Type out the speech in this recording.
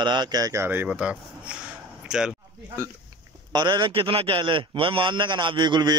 रहा क्या क्या रही बता। चल अरे कितना कह ले, मैं मानने का ना बिल्कुल भी।